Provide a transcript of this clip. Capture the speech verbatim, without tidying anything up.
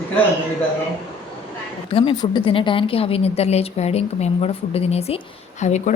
కరెక్ట్గా మేము ఫుడ్ తినే టైంకి హవి నిద్ర లేచిపోయాడు. ఇంకా మేము కూడా ఫుడ్ తినేసి హవి కూడా.